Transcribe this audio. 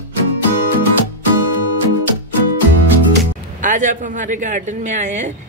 आज आप हमारे गार्डन में आए हैं।